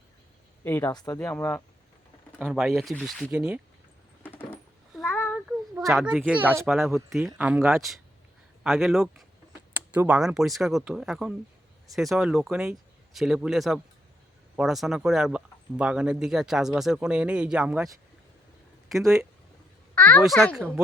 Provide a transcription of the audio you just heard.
এই রাস্তা দিয়ে আমরা এখন বাড়ি যাচ্ছি বৃষ্টিকে নিয়ে। চারদিকে গাছপালা ভর্তি, আম গাছ। আগে লোক তো বাগান পরিষ্কার করতো, এখন সেসব আর লোকও নেই, ছেলেপুলে সব পড়াশোনা করে আর বাগানের দিকে আর চাষবাসের কোনো এ নেই। এই যে আম গাছ, কিন্তু বৈশাখ।